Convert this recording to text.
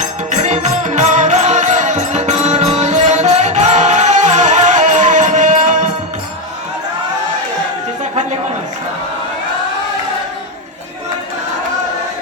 चिचा खाल्ले म्हणून.